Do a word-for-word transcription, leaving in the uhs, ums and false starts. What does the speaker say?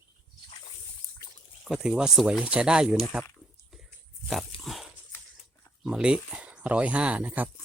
ก็ถือว่าสวยใช้ได้อยู่นะครับ กับ มะลิร้อยห้านะครับ